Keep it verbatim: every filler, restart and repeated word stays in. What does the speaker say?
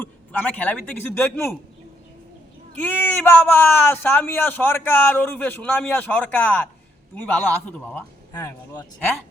আমরা খেলা ভিত্তে কিছু দেখমু কি বাবা? সামিয়া সরকার ওরূপে সোনামিয়া সরকার, তুমি ভালো আছো তো বাবা? হ্যাঁ, ভালো আছি। হ্যাঁ।